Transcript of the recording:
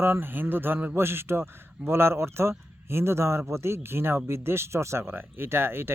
হিন্দু ধর্মের বৈশিষ্ট্য বলার অর্থ হিন্দু ধর্মের প্রতি ঘৃণা ও বিদ্বেষ চর্চা করা। এটা।